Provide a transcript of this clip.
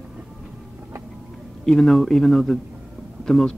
Even though the most